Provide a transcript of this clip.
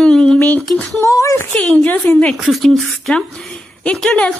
Making small changes in the existing system. It does.